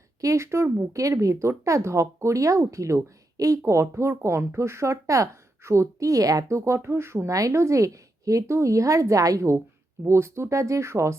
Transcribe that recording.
কেষ্টর বুকের ভেতরটা ধক করিয়া উঠিল। এই কঠোর কণ্ঠস্বরটা সত্যি এত কঠোর শুনাইল যে, হেতু ইহার যাই হোক, বস্তুটা যে।